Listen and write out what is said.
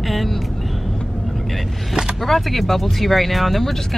And I don't get it. We're about to get bubble tea right now, and then we're just